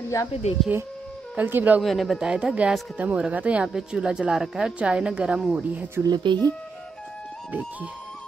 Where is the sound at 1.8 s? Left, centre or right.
Centre.